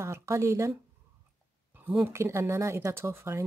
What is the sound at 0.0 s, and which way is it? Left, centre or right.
Speech, right.